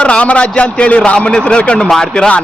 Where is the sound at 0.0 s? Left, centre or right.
Left.